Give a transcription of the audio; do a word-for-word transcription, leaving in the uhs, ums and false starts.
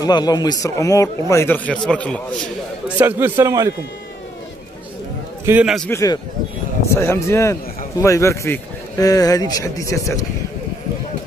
الله، اللهم يسر الأمور والله يدير خير تبارك الله. السعد كبير، السلام عليكم. كي داير؟ نعس بخير، صحيحه مزيان، الله يبارك فيك. آه هذه بشحال ديتها السعد كبير؟